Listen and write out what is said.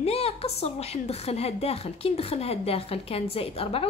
ناقص نروح ندخلها الداخل، كي ندخلها الداخل كانت زائد 4.